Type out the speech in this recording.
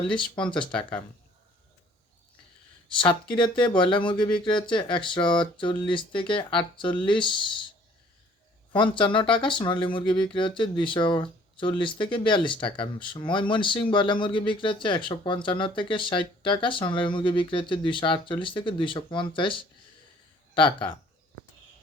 50 টাকা। সাতক্ষীরাতে ব্রয়লার মুরগি বিক্রি হচ্ছে 140 থেকে 48 55 টাকা। সোনালী মুরগি বিক্রি হচ্ছে 240 থেকে 42 টাকা। ময়মনসিংহ ব্রয়লার মুরগি বিক্রি হচ্ছে 155 থেকে 60 টাকা। সোনালী মুরগি বিক্রি হচ্ছে 248 থেকে 250 টাকা।